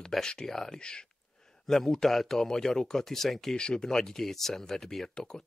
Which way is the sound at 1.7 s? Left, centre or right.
Centre.